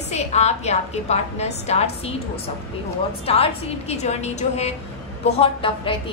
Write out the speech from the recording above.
से आप या आपके partner star seed हो सकते हो और स्टार सीड की जर्नी जो है बहुत टफ रहती।